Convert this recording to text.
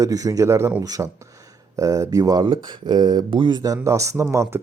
Düşüncelerden oluşan bir varlık. Bu yüzden de aslında mantık.